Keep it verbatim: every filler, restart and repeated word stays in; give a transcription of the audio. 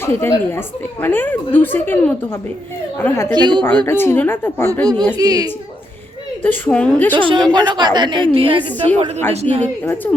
সেটা নিয়ে আসতে, মানে দু সেকেন্ড মতো হবে। আমার হাতের কাছে পাউডারটা ছিল না, তো পাউডারটা নিয়ে আসতে গেছি। তো সঙ্গে সঙ্গে কোনো কথা নেই, নিয়ে এসেছি, হাত দিয়ে দেখতে পাচ্ছ।